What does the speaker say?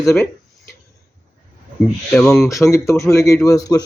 যাবে। এবং সংক্ষিপ্ত প্রশ্ন লিখে ইউটিউব।